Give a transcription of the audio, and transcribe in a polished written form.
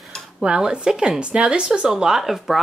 while it thickens. Now this was a lot of